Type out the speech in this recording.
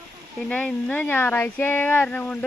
പിന്നെ ഇന്ന് ഞായറാഴ്ചയായ കാരണം കൊണ്ട്.